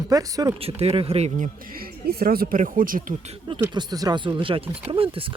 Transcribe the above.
Ампер 44 гривні. І зразу переходжу тут. Ну, тут просто зразу лежать інструменти.